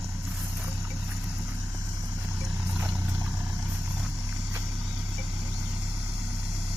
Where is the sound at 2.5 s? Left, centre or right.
Centre.